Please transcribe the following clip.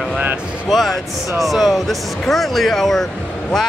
But so this is currently our last.